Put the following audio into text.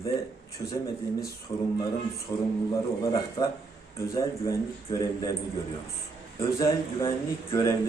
Ve çözemediğimiz sorunların sorumluları olarak da özel güvenlik görevlilerini görüyoruz. Özel güvenlik görevlileri.